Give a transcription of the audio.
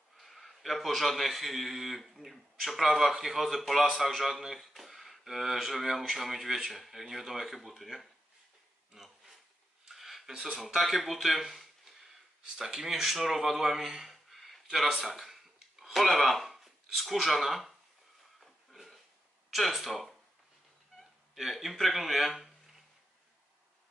Ja po żadnych przeprawach nie chodzę, po lasach żadnych, żebym ja musiał mieć, wiecie, jak nie wiadomo jakie buty, nie? No. Więc to są takie buty z takimi sznurowadłami. I teraz tak, cholewa skórzana, często je impregnuję.